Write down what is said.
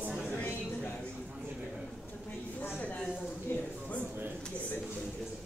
Bring the width of the.